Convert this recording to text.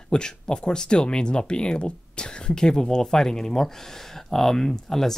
Which, of course, still means not being capable of fighting anymore. Unless